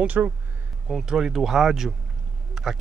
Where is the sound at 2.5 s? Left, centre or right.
Centre.